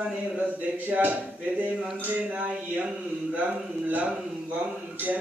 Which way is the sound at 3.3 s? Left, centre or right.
Right.